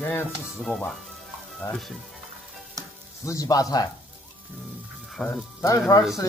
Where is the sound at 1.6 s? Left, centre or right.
Left.